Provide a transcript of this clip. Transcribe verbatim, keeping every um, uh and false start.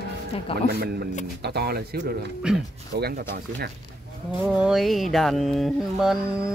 Mình mình mình mình to to lên xíu được không? Cố gắng to to xíu ha. Thôi đành mình.